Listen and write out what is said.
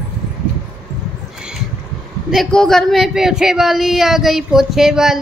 देखो घर में पोछे वाली आ गई, पोछे वाली।